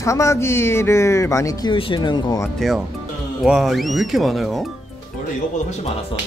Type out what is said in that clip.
사마귀를 많이 키우시는 것 같아요. 와, 이거 왜 이렇게 많아요? 원래 이거보다 훨씬 많았어.